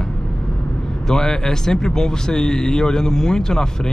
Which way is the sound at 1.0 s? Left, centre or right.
Centre.